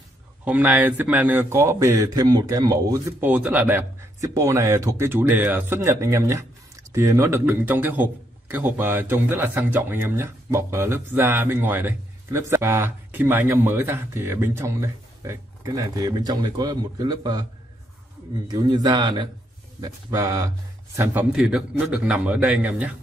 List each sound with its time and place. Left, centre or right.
0.5 s a man's voice: centre
18.5 s a man's voice: centre